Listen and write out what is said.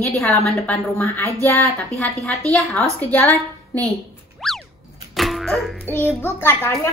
Di halaman depan rumah aja, tapi hati-hati ya, awas ke jalan. Nih. Ibu katanya.